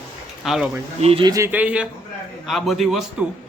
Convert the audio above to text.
હાલો ભાઈ, એ જીજી કઈ છે આ બધી વસ્તુ.